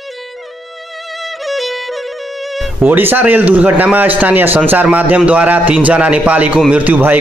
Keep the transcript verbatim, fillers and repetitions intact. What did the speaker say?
Odisha rail दुर्घटनामा स्थानीय सञ्चार माध्यमद्वारा तीनजना नेपालीको मृत्यु भएको।